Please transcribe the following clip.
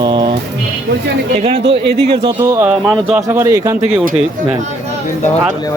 এখানে তো এদিকের যত মানুষ আশা করে এখান থেকে ওঠে ভ্যান। আর।